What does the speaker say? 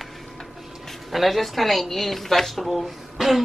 And I just kind of use vegetables.